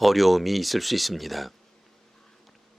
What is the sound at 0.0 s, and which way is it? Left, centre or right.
Speech, centre.